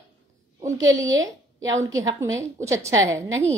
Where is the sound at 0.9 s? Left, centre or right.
Centre.